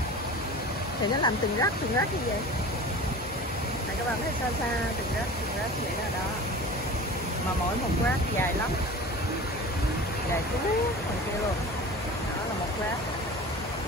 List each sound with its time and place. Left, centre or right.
1.2 s speech: centre